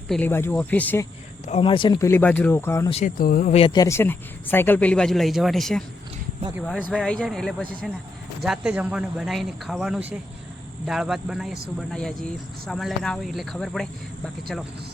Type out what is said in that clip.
પેલી બાજુ ઓફિસ છે, તો અમારે છે ને પેલી બાજુ રોકાવાનું છે. તો હવે અત્યારે છે ને સાયકલ પેલી બાજુ લઈ જવાની છે. બાકી ભાવેશભાઈ આવી જાય ને એટલે પછી છે ને જાતે જમવાનું બનાવીને ખાવાનું છે. દાળ ભાત બનાવીએ, શું બનાવીએ હજી સામાન લઈને આવે એટલે ખબર પડે. બાકી ચલો.